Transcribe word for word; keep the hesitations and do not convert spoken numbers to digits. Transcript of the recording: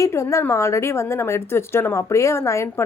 வந்து நம்ம ஆல்ரெடி வந்து நம்ம எடுத்து வச்சுட்டோம். நம்ம அப்படியே வந்து அயன் பண்ண.